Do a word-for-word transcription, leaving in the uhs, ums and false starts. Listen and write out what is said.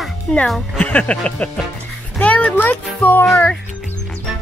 No. They would look for.